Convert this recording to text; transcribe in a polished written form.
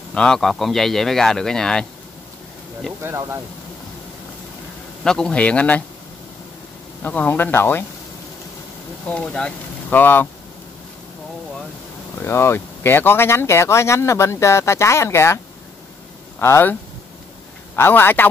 Nó cọt con dây vậy mới ra được cái nhà ơi. Giờ đuốc để đâu đây? Nó cũng hiền anh đây. Nó cũng không đánh đổi. Nó khô rồi trời. Khô không? Khô rồi. Ôi ôi, kìa có cái nhánh kìa, có cái nhánh ở bên tay trái anh kìa. Ừ. Ở ngoài ở trong.